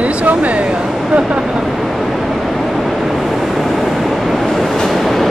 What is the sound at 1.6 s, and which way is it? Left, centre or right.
Vehicle, centre.